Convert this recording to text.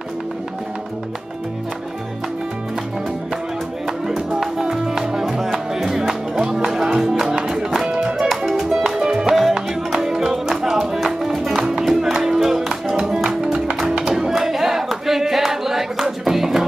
Well, you may go to college, you may go to school, you may have a big Cadillac, but don't you be no